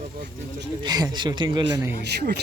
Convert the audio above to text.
Shooting করলে নাকি?